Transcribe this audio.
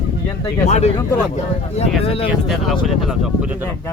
ঠিক আছে, ঠিক আছে, দিয়ে দিলাম, করে দিলাম, যাও, করে দিলাম।